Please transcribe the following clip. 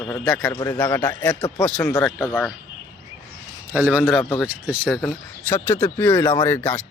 দেখার পরে জায়গাটা এত পছন্দের একটা জায়গা। তাহলে বন্ধুরা আপনাদের সাথে শেয়ার করলাম। সবচেয়ে প্রিয় হইলো আমার এই গাছ।